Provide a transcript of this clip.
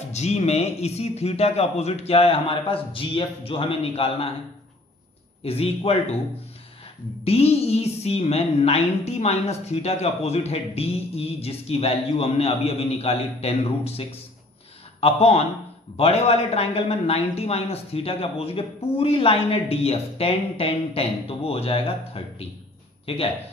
जी में इसी थीटा के अपोजिट क्या है हमारे पास, GF जो हमें निकालना है, is equal to DEC में 90 माइनस थीटा के अपोजिट है DE, जिसकी वैल्यू हमने अभी अभी निकाली 10√6, अपॉन बड़े वाले ट्रायंगल में 90 माइनस थीटा के अपोजिट है पूरी लाइन है DF 10 10 10, तो वो हो जाएगा 30, ठीक है।